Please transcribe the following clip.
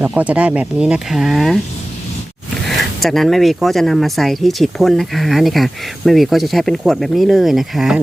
เราก็จะได้แบบนี้นะคะ จากนั้นแม่วีก็จะนำมาใส่ที่ฉีดพ่นนะคะนี่ค่ะแม่วีก็จะใช้เป็นขวดแบบนี้เลยนะคะ